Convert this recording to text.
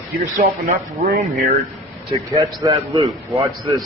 Give yourself enough room here to catch that loop. Watch this.